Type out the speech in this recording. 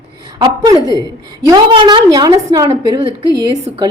அப்பொழுது யோவானால் ஞானஸ்நானம் பெறுவதற்கு இயேசு.